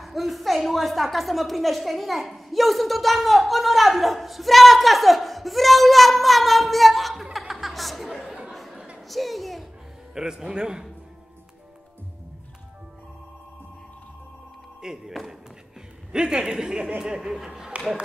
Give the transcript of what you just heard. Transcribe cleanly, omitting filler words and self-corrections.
În felul ăsta ca să mă primești pe mine? Eu sunt o doamnă onorabilă! Vreau acasă! Vreau la mama mea! Ce e? Răspunde-mă.